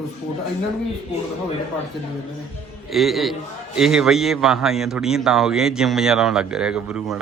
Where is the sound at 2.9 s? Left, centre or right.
Centre.